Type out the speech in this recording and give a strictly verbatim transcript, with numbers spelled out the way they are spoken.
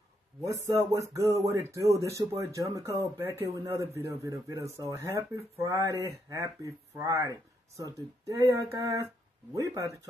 What's up? What's good? What it do? This your boy Jamico back here with another video, video, video. So happy Friday, happy Friday. So today, guys, we about to try.